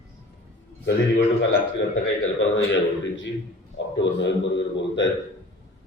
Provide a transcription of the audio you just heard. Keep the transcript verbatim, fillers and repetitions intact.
कधी निवडणुका लागतील आता काही कल्पना नाही या गोष्टींची. ऑक्टोबर नोव्हेंबर वगैरे बोलतायत.